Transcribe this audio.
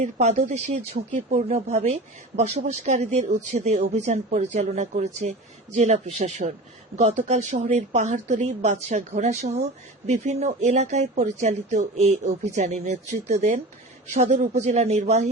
পাদদেশে ঝুঁকিপূর্ণভাবে বসবাসকারীদের উচ্ছেদে অভিযান পরিচালনা করেছে জেলা প্রশাসন। গতকাল শহরের পাহাড়তলী, বাদশাহ ঘোনা সহ বিভিন্ন এলাকায় পরিচালিত এই অভিযানে নেতৃত্ব দেন সদর উপজেলা নির্বাহী।